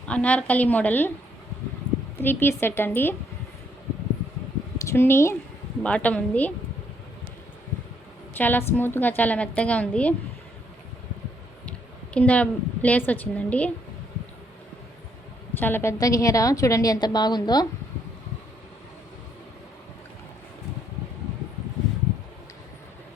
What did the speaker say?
Anarkali model 3 piece set అండి. చున్నీ bottom ఉంది. చాలా స్మూత్గా చాలా మెత్తగా ఉంది. కింద లేస్ వచ్చిందండి. చాలా పెద్ద ఘేరా చూడండి ఎంత బాగుందో.